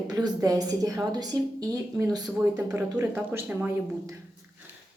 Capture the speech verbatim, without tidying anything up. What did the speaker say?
Плюс десять градусів і мінусової температури також не має бути.